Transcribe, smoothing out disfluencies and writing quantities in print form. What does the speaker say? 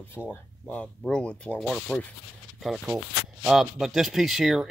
Floor, real wood floor, waterproof, kind of cool. But this piece here.